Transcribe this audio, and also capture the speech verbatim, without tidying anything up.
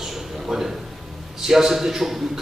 Söylüyorum. Hani siyasette çok büyük.